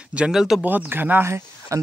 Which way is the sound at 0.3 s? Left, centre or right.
Centre.